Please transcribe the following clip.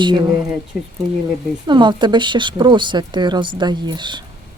Поїли, геть, щось поїли бистро. Ну, мав, тебе ще ж просять, ти роздаєш.